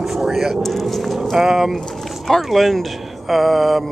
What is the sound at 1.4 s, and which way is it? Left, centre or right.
Speech, centre.